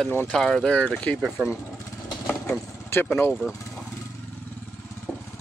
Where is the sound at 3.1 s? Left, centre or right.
Left.